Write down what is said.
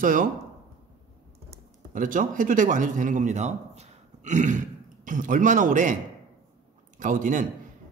있어요. 알았죠? 해도 되고 안 해도 되는 겁니다. 얼마나 오래 가우디는.